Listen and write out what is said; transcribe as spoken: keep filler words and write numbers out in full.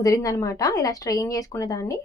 కుదిరిందనమాట. ఇలా స్ట్రెయిన్ చేసుకున్న దాన్ని.